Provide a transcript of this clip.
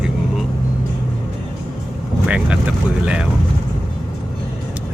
ถึง แขวงอัตตปือแล้ว